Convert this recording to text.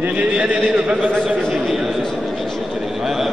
Elle est née le 25 février.